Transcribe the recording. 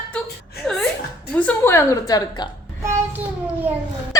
뚝. 무슨 모양으로 자를까? 딸기 모양으로.